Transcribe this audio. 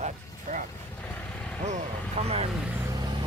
That's trucks. Oh, Cummins.